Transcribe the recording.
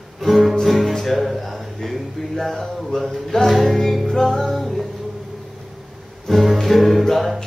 ที่เธออาจลืมไปแล้วว่าในครั้งหนึ่ง เคยรัก